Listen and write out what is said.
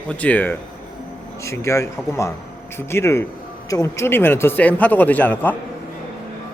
어찌? 신기하구만. 주기를 조금 줄이면 더 센 파도가 되지 않을까?